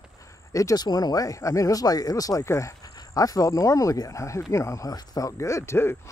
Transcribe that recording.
It just went away. I mean, it was like I felt normal again. I felt good too.